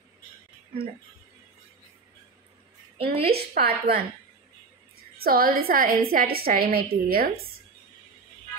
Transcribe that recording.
English part 1. So all these are NCERT study materials.